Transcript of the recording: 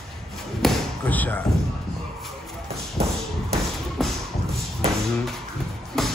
Good shot.